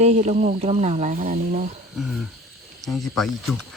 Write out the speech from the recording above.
เห็ดละโงกจะน้ำหนาวหลายขนาดนี้เนาะ ยังสิไปอีกอยู่